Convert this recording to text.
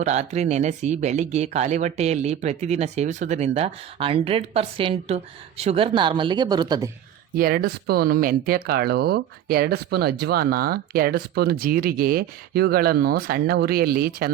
ರಾತ್ರಿ ನೆನೆಸಿ ಬೆಳಿಗ್ಗೆ ಖಾಲಿ ಹೊಟ್ಟೆಯಲ್ಲಿ ಪ್ರತಿದಿನ ಸೇವಿಸುವುದರಿಂದ 100% ಶುಗರ್ ನಾರ್ಮಲ್ಲಿಗೆ ಬರುತ್ತದೆ. 2 ಸ್ಪೂನು ಮೆಂತ್ಯಕಾಳು, 2 ಸ್ಪೂನ್ ಅಜ್ವಾನ, 2 ಸ್ಪೂನ್ ಜೀರಿಗೆ ಇವುಗಳನ್ನು ಸಣ್ಣ ಉರಿಯಲ್ಲಿ ಚೆನ್ನಾಗಿ.